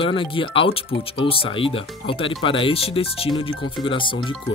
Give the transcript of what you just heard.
Agora na guia Output ou Saída, altere para este destino de configuração de cor.